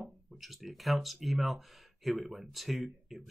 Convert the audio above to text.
which was the accounts email. Who it went to, it was